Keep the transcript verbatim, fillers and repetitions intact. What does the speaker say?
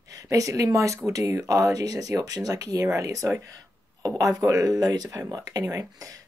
Basically, my school do our G C S E options like a year earlier, so I've got loads of homework. Anyway.